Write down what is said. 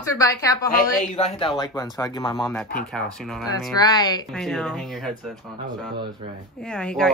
Sponsored by Capaholic. Hey, you gotta hit that like button so I get my mom that pink house. You know what I mean? That's right. I know. Hang your headsets on. I was close, right? Yeah, you got